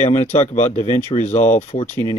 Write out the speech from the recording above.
I'm going to talk about DaVinci Resolve 14.5.